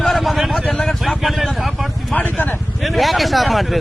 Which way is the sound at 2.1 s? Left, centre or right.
Left.